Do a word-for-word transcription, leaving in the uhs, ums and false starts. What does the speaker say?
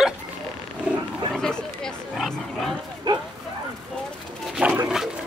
Mas essa, essa, esse animal é um animal que é conforme.